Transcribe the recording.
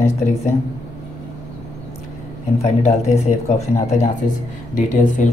इस तरीके से। एंड फाइनली डालते हैं सेव का ऑप्शन आता है, जहाँ से डिटेल्स फिल।